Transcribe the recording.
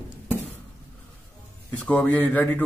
इसको अब ये रेडी टू।